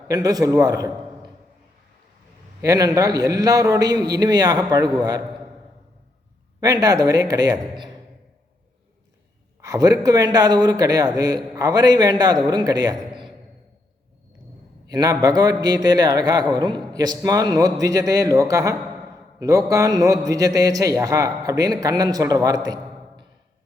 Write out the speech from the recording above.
என்று சொல்வார்கள். ஏனென்றால் எல்லாரோடையும் இனிமையாக பழகுவார், வேண்டாதவரே கிடையாது. அவருக்கு வேண்டாதவரும் கிடையாது, அவரை வேண்டாதவரும் கிடையாது. ஏன்னா பகவத்கீதையிலே அழகாக வரும், யஸ்மான் நோத்விஜதே லோகா லோகான் நோத்விஜதே ச யஹா அப்படின்னு கண்ணன் சொல்கிற வார்த்தை.